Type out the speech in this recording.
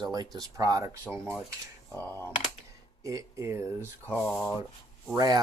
I like this product so much. It is called